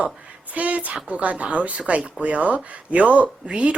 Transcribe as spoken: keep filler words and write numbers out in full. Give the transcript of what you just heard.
새 자구가 나올 수가 있고요. 여 위로.